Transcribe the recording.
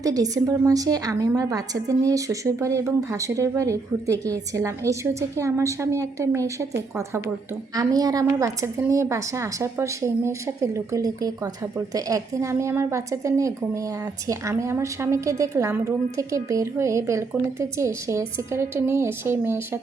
December মাসে আমি আমার বাচ্চাদের নিয়ে শ্বশুর বাড়ি এবং ভাসুরের বাড়ি ঘুরতে গিয়েছিলাম। এই সুযোগে আমার স্বামী একটা মেয়ের সাথে কথা বলতো। আমি আর আমার বাচ্চাদের নিয়ে বাসা আসার পর সেই মেয়ের সাথে লুকিয়ে লুকিয়ে কথা বলতো। একদিন আমি আমার বাচ্চাদের নিয়ে ঘুমিয়ে আছি, আমি আমার স্বামীকে দেখলাম রুম থেকে বের হয়ে বেলকনিতে যেয়ে সে সিগারেট নিয়ে সেই মেয়ের সাথে।